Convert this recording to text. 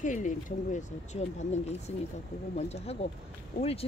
스케일링 정부에서 지원받는 게 있으니까 그거 먼저 하고 올.